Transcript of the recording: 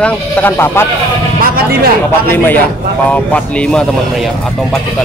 Tekan papat. 45. 45 ya. 45 teman-teman ya, atau 4,5 juta.